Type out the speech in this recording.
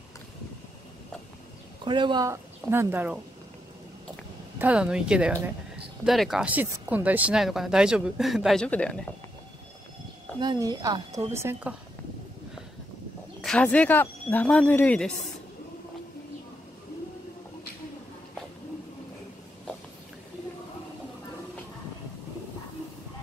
これは何だろう。ただの池だよね。誰か足突っ込んだりしないのかな。大丈夫？大丈夫だよね。何？あ、東武線か。風が生ぬるいです。